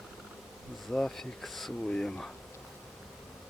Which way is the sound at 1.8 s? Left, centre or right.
Centre.